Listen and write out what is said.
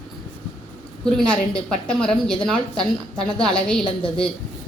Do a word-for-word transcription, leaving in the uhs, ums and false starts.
குருவினா ரெண்டு. பட்டமரம் எதனால் தன் தனது அழகை இழந்தது?